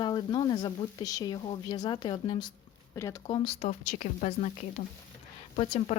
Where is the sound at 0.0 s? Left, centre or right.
Centre.